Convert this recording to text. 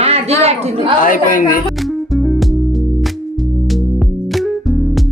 అయిపోయింది.